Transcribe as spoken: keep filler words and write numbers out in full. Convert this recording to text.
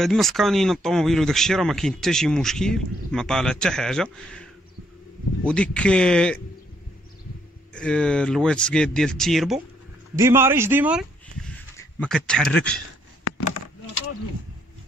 بعد ما سكانينا الطوموبيل وداك الشيء راه ما كاين حتى شي مشكل، ما طالع حتى حاجة. وديك آه، ال wastegate ديال ال turbo démarrer démarrer ما كتحركش.